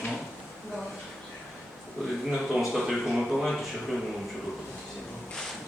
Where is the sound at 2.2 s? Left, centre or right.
Centre.